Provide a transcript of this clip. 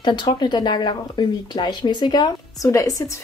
Dann trocknet der Nagellack auch irgendwie gleichmäßiger. So, der ist jetzt